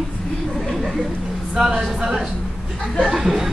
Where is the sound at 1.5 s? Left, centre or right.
Centre.